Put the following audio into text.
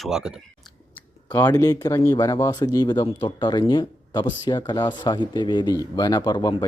സ്വാഗതം. കാടിലേക്കിറങ്ങി വനവാസ ജീവിതം തൊട്ടറിഞ്ഞ് തപസ്യ കലാസാഹിത്യവേദി വനപർവം.